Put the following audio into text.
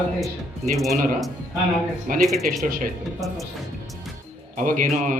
ನೀವು ಓನರಾ? ಹಾಂ, ನಾವೇ. ಮನೆ ಕಟ್ಟಿ ಎಷ್ಟು ವರ್ಷ ಆಯಿತು? 20 ವರ್ಷ ಆಯ್ತು. ಅವಾಗೇನೋ.